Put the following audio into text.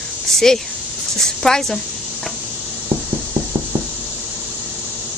Let's see. Let's surprise him.